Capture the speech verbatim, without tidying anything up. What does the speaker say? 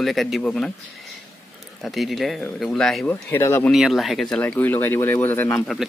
কাটি দিব আপোনাক, কাটি দিলে ওলাই আহিব। সেইডাল আপুনি ইয়াত লাহেকৈ জেলাই কৰি লগাই দিব লাগিব, যাতে নাম্বাৰ প্লেট।